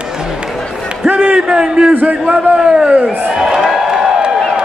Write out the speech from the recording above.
Good evening, music lovers!